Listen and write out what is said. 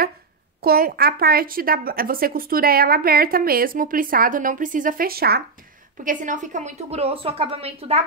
Com a parte da... Você costura ela aberta mesmo, o plissado, não precisa fechar, porque senão fica muito grosso o acabamento da